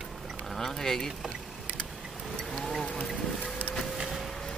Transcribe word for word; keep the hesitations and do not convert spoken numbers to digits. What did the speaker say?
Kadang-kadang saya kayak gitu. Oh.